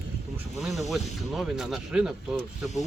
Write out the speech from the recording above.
Тому що вони не возяться нові на наш ринок, то все.